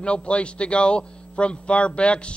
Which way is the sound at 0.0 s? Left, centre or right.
Left.